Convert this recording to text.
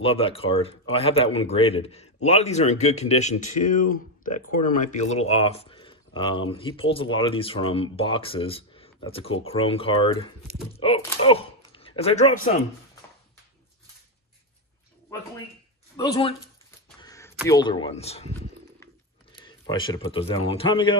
Love that card. Oh, I have that one graded. A lot of these are in good condition too. That corner might be a little off. He pulls a lot of these from boxes. That's a cool chrome card. Oh, as I drop some. Luckily, those weren't the older ones. Probably should have put those down a long time ago.